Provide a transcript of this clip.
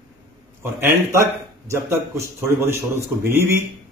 और एंड तक जब तक कुछ थोड़ी बहुत शोहरत उसको मिली भी।